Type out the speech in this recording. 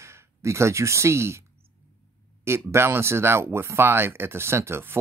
Because you see, it balances out with 5 at the center.